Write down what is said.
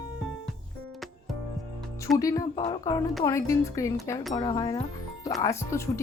ছুটি না পাওয়ার কারণে তো অনেকদিন স্কিন কেয়ার করা হয় না, তো আজ তো ছুটি।